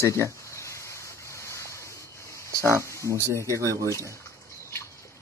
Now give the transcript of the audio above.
এতিয়া। চাওক, মুচি শেষে কৰিব এতিয়া।